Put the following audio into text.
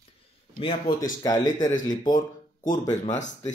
Μία από τις καλύτερες λοιπόν κούρμπες μας.